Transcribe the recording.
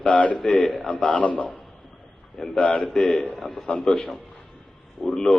ఆడితే అంత ఆనందం, ఎంత ఆడితే అంత సంతోషం. ఊర్లో.